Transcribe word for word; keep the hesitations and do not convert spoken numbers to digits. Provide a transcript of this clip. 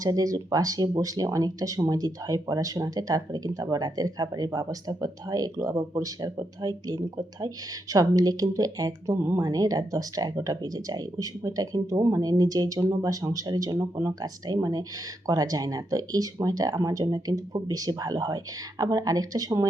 বাচ্চাদের পাশে বসলে অনেকটা সময় দিতে হয় পড়াশোনাতে, তারপরে কিন্তু আবার রাতের খাবারের ব্যবস্থা করতে হয়, এগুলো আবার পরিষ্কার করতে হয়, ক্লিন করতে হয়, সব মিলে কিন্তু একদম মানে রাত দশটা এগারোটা বেজে যায়। ওই সময়টা কিন্তু মানে নিজের জন্য বা সংসারের জন্য কোনো কাজটাই মানে করা যায় না। তো এই সময়টা আমার জন্য কিন্তু খুব বেশি ভালো হয়। আবার আরেকটা সময়।